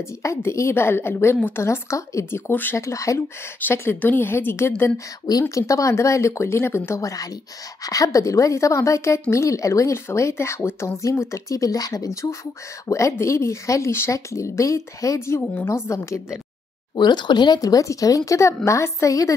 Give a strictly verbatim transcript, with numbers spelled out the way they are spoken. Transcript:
دي. قد إيه بقى الألوان متناسقه، الديكور شكله حلو، شكل الدنيا هادي جدا، ويمكن طبعا ده بقى اللي كلنا بندور عليه. حابة دلوقتي طبعا بقى كانت تميلي الألوان الفواتح والتنظيم والترتيب اللي إحنا بنشوفه، وقد إيه بيخلي شكل البيت هادي ومنظم جدا. وندخل هنا دلوقتي كمان كده مع السيدة.